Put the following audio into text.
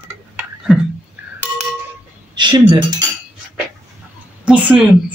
Şimdi bu suyun